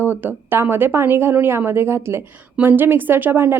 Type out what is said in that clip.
होतं, त्यामध्ये पाणी घालून यामध्ये घातले. म्हणजे मिक्सरच्या भांड्याला.